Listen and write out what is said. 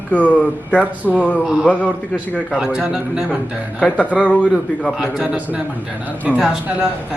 त्याच विभागावरती कशी काय कारवाई केली? अचानक नाही म्हणता येणार. काय तक्रार वगैरे होती का आपल्याकडे? कसं? अचानक नाही म्हणता येणार. तिथे असण्याला.